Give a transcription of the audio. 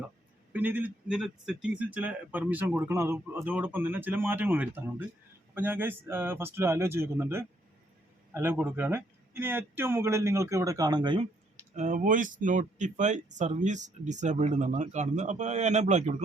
പിന്നെ ഇതിന്റെ സെറ്റിങ്സിൽ ചില പെർമിഷൻ കൊടുക്കണം. അതോടൊപ്പം തന്നെ ചില മാറ്റങ്ങൾ വരുത്താനുണ്ട്. അപ്പോൾ ഞാൻ ഗൈസ് ഫസ്റ്റ് ഒരു അലോ ചോദിക്കുന്നുണ്ട്, അലോ കൊടുക്കുകയാണ്. ഇനി ഏറ്റവും മുകളിൽ നിങ്ങൾക്ക് ഇവിടെ കാണാൻ കഴിയും, voice notify service disabled എന്നാണ് കാണുന്നത്. അപ്പോൾ എനേബിൾ ആക്കി കൊടുക്കണം.